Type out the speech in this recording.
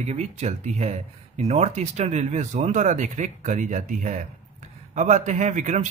के बीच चलती है। North eastern railway zone द्वारा देखरेख करी जाती है। अब आते हैं विक्रम।